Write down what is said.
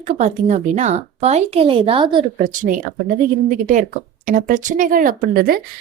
பார்த்தீங்க அப்படின்னா வாழ்க்கையில் ஏதாவது ஒரு பிரச்சனை அப்படின்றது இருந்துக்கிட்டே இருக்கும். ஏன்னா பிரச்சனைகள் அப்படின்றது